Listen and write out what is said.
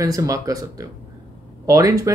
Pen से mark कर सकते हो। Orange pen.